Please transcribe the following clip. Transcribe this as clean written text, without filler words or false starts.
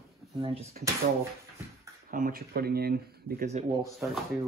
And then just control how much you're putting in, because it will start to